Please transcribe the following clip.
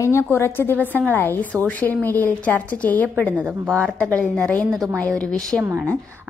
കഴിഞ്ഞ കുറച്ച് ദിവസങ്ങളായി സോഷ്യൽ മീഡിയയിൽ ചർച്ച ചെയ്യപ്പെടുന്നതും വാർത്തകളിൽ നിറയുന്നതുമായ ഒരു വിഷയമാണ്.